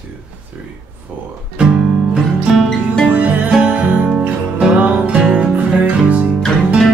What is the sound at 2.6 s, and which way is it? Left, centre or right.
Music, centre.